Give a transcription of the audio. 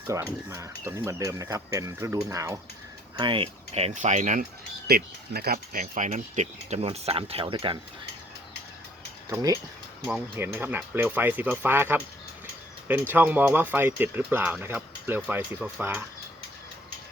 กลับมาตรงนี้เหมือนเดิมนะครับ เป็นฤดูหนาว ให้แผงไฟนั้นติดนะครับ แผงไฟนั้นติดจำนวน 3 แถวด้วยกัน ตรงนี้มองเห็นไหมครับนะเปลวไฟสีฟ้าๆครับ เป็นช่องมองว่าไฟติดหรือเปล่านะครับ เปลวไฟสีฟ้า